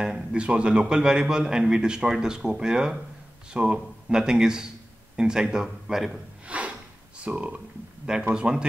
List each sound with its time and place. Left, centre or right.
0.0 s a man's voice: centre
6.4 s snort: right
7.2 s a man's voice: right